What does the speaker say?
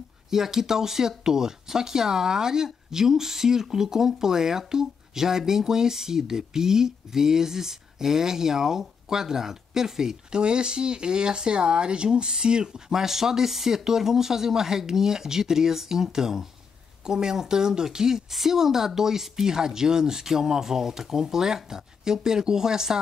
E aqui está o setor. Só que a área de um círculo completo já é bem conhecida, é π vezes r ao quadrado. Perfeito. Então essa é a área de um círculo, mas só desse setor vamos fazer uma regrinha de 3 então. Comentando aqui, se eu andar 2π radianos, que é uma volta completa, eu percorro essa